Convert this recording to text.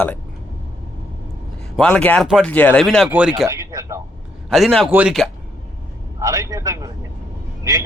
వాళ్ళకి ఏర్పాట్లు చేయాలి. అవి నా కోరిక. అలాగే చేద్దాం. అది నా కోరిక. అలాగే చేద్దాం గురూజీ. నేను.